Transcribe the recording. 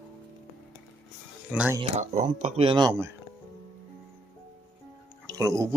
なんや、わんぱくやな、お前。この。